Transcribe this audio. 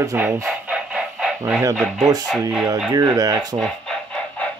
Originals. I had to bush the geared axle.